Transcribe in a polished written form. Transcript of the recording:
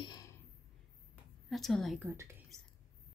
That's all I got, guys.